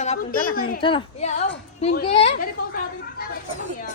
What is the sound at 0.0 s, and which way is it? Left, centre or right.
A woman's voice, left.